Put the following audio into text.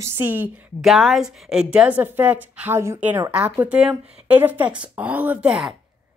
See guys. It does affect how you interact with them. It affects all of that.